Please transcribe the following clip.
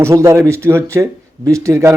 মুষলধারে বৃষ্টি হচ্ছে, বৃষ্টির কারণে।